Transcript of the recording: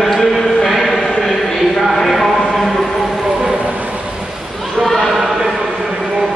5, Eva Heijmans. Zo.